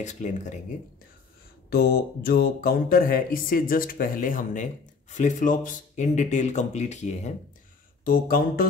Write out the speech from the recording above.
Explain करेंगे। तो जो काउंटर है इससे जस्ट पहले हमने flip flops in detail complete किए हैं। तो काउंटर।